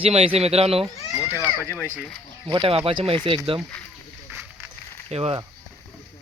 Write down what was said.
जी म्हैस आहे मित्रांनो. मोठ्या बापाची म्हशी. मोठ्या बापाची म्हैस आहे एकदम. हे बघा.